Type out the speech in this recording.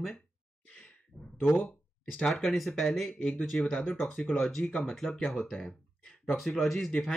मैं। तो स्टार्ट करने से पहले एक दो चीज़ बता दो, टॉक्सिकोलॉजी का मतलब क्या होता है। Toxicology is defined.